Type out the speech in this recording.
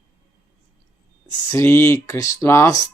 Shri